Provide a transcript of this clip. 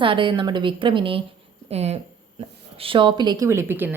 Sir നമ്മുടെ വിക്രമിനെ ഷോപ്പിലേക്ക് വിളിപ്പിക്കുന്നത്.